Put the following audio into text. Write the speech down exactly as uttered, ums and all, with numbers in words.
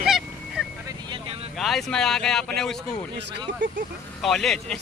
Guys मैं आ गया अपने स्कूल कॉलेज।